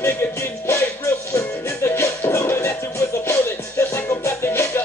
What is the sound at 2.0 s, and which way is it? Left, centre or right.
Music, left.